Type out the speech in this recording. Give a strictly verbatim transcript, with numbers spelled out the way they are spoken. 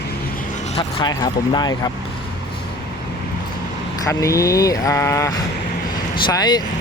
ทักทายหาผมได้ครับ คันนี้อ่า ใช้